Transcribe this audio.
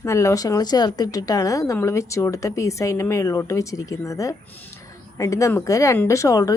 നല്ല വശങ്ങൾ ചേർത്തിട്ടിട്ടാണ് നമ്മൾ വെച്ച് കൊടുത്ത പീസ് അതിന്റെ മേളിലോട്ട് വെച്ചിരിക്കുന്നത്. എന്നിട്ട് നമുക്ക് രണ്ട് ഷോൾഡർ.